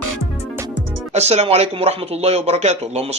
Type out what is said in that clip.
السلام عليكم ورحمة الله وبركاته، اللهم.